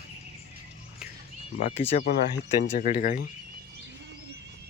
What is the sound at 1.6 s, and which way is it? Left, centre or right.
Speech, left.